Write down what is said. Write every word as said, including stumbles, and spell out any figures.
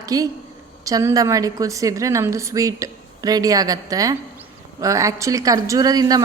ಹಾಕಿ ಚಂದ ಮಾಡಿ ಕುದಿಸಿದ್ರೆ ನಮ್ಮದು ಸ್ವೀಟ್ ರೆಡಿ ಆಗತ್ತೆ. ಆ್ಯಕ್ಚುಲಿ ಖರ್ಜೂರದಿಂದ.